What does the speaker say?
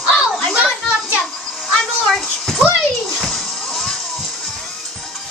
Oh, I'm not jump. I'm orange. Please.